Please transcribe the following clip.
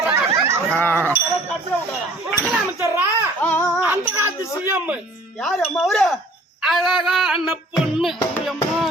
முதலமைச்சரா? அந்த காலத்து சிஎம். யாரு அம்மா அவரு? அழகான பொண்ணு அம்மா.